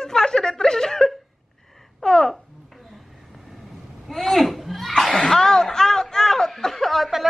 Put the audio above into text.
Passionate Trisha. Oh. Out, out, out. Oh, talaga.